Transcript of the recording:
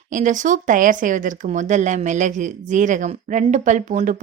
இந்த சூப் தயார் செய்வதற்கு முதல்ல மிளகு, ஜீரகம், 2 பல் பூண்டு.